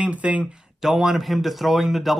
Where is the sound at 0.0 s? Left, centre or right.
Right.